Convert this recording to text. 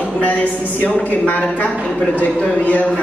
Una decisión que marca el proyecto de vida de una